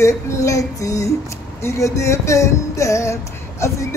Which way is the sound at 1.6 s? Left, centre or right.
Left.